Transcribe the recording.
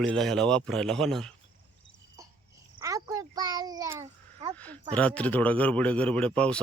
ह्याला वापरायला होणार. रात्री थोडा गडबडे गडबडे पाऊस.